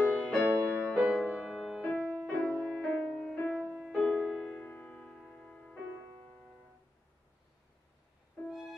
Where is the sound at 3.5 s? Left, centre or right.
Centre.